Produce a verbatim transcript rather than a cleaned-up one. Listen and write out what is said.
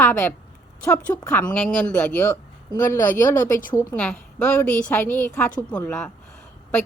แบบชอบชุบขำไงเงินเหลือเยอะ เงินเหลือเยอะเลยไปชุบไงบดีใช้นี่ค่าชุบหมดละ ไป